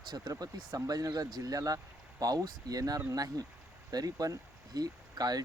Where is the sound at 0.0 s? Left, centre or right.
Right.